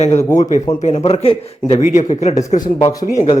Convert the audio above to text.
எங்களது Google Pay, PhonePe number இருக்குது. இந்த வீடியோ கீழே டிஸ்கிரிப்ஷன் பாக்ஸ்லையும் எங்களது.